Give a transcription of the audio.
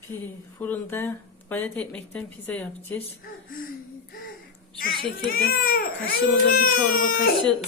Fırında bayat ekmekten pizza yapacağız. Şu şekilde kaşığımıza bir çorba kaşığı.